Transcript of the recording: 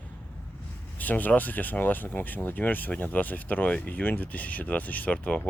Всем здравствуйте, с вами Власенко Максим Владимирович. Сегодня 22 июня 2024.